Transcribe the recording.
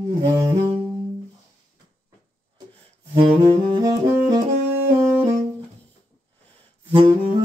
(no speech)